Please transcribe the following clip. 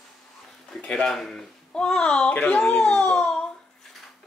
그 계란 와, 계란 올리는 거. 귀여워.